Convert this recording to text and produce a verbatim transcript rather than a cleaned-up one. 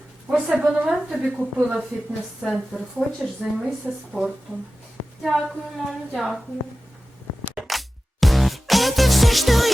Ось абонемент тобі купила в фітнес-центр. Хочеш, займися спортом. Дякую, мамо, дякую. Это все, что.